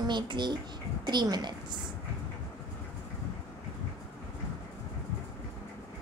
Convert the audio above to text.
3 minutes.